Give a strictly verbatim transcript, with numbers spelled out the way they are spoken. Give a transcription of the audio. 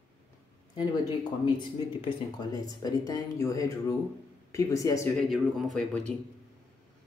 Anybody commit, make the person collect. By the time your head roll, people see as your head dey roll comot for your body.